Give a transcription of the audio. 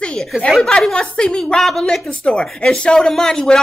See it. Everybody wants to see me rob a liquor store and show the money with